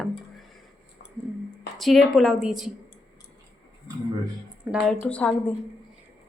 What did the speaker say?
চিড়ের পোলাও দিয়েছি। বেশ। দাঁড়া, একটু শাক দিই।